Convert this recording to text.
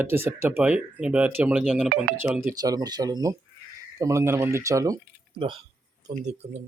Bat സെറ്റപ്പായി. ഇനി bat നമ്മളിനി അങ്ങനെ പൊന്തിച്ചാലും തിരിച്ചാലും മറിച്ചാലൊന്നും നമ്മളിങ്ങനെ പൊന്തിച്ചാലും ഇതാ പൊന്തിക്കുന്നുണ്ട്.